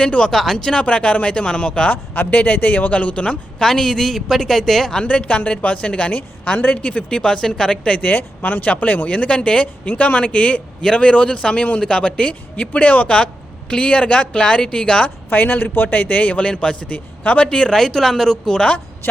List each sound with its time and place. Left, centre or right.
0.0 s speech: left
0.3 s speech: centre
0.9 s speech: left
1.9 s speech: left
2.9 s speech: left
3.6 s speech: centre
5.0 s speech: left
7.1 s speech: left
7.9 s speech: left
15.3 s speech: left
16.5 s speech: left
17.7 s speech: centre